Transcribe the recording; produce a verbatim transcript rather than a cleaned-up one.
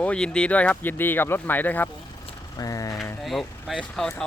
ยินดีด้วยครับ ยินดีกับรถใหม่ด้วยครับ แหม ไปเทา